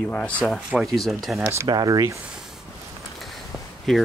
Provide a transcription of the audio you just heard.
Yuasa YTZ-10S battery here.